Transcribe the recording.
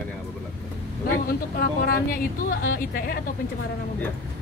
Yang apa berlaku. Bang, untuk laporannya itu ITE atau pencemaran nama baik? Iya.